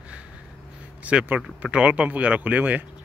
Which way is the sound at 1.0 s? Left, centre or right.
Centre.